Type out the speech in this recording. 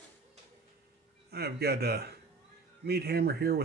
I've got a meat hammer here with